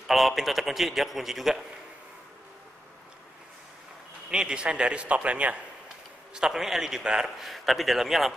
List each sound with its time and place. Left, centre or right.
0.0 s a man's voice: centre
4.3 s a man's voice: centre
6.3 s a man's voice: centre